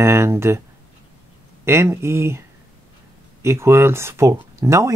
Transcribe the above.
And NE equals 4. Now.